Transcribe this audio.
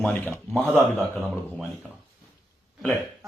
ബഹുമാനിക്കണം, മാതാപിതാക്കളെ നമ്മൾ ബഹുമാനിക്കണം, അല്ലേ?